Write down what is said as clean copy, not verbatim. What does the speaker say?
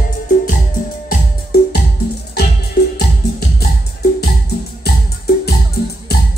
(no speech)